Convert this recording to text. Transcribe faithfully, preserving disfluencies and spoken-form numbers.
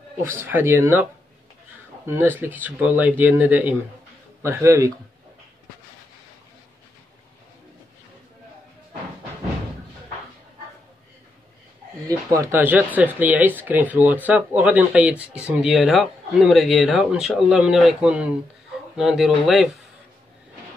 وفي الصفحة ديالنا، الناس اللي كيتبعوا ال live ديالنا دائما مرحبا بكم. اللي بارطاجات صيفط لي عي screen في الواتساب وغادي نقيد الاسم ديالها النمرة ديالها، وان شاء الله ملي غيكون غنديروا ال live.